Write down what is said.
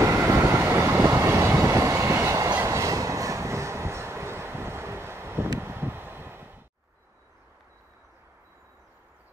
(no speech)